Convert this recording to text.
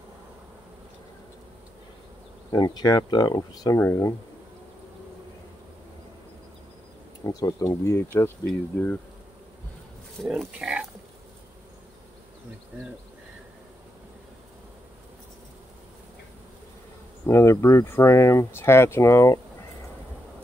And capped that one for some reason. That's what them VHS bees do. And cap. Like that. Another brood frame. It's hatching out.